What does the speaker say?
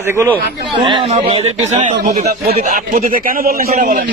যেগুলো মেয়েদের পিছনে পতিতা কেন বললেন সেটা বলেন।